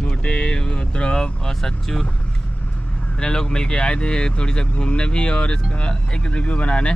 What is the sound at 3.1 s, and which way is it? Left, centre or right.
Speech, centre.